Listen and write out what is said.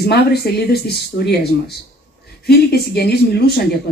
Μαύρες σελίδες της ιστορίας μας. Φίλοι και συγγενείς μιλούσαν για τον